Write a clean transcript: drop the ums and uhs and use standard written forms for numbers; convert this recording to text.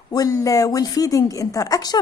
وال feeding interaction.